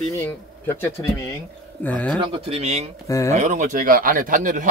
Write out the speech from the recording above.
트리밍, 벽체 트리밍, 네. 트렁크 트리밍, 네. 이런 걸 저희가 안에 단열을.